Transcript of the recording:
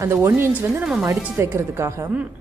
அந்த 1 இன்ச் வந்து நம்ம மடித்து தைக்கிறதுக்காக.